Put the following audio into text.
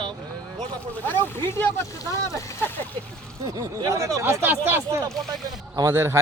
আরে ভিডিও করছে, দাঁড়াবে। আস্তে আস্তে আস্তে। আমাদের।